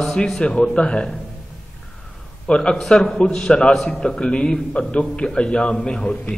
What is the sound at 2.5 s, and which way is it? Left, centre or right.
A man's voice, centre.